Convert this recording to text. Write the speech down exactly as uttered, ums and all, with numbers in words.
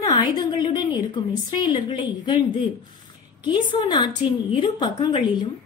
ஆயுதங்களுடன் இருக்கும் இஸ்ரேலர்களை இகழ்ந்து கீசோன் ஆற்றின் இரு பக்கங்களிலும்.